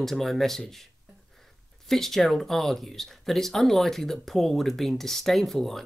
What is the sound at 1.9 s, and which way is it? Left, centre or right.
Speech, centre.